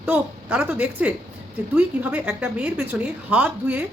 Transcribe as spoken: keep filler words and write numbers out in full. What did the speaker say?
তো তারা তো দেখছে যে তুই কিভাবে একটা মেয়ের পেছনে হাত ধুয়ে।